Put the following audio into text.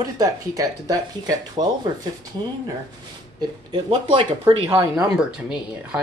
What did that peak at? Did that peak at 12 or 15? Or it looked like a pretty high number to me.